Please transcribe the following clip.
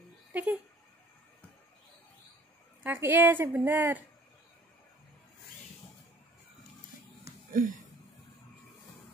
Iki. Kaki sing bener.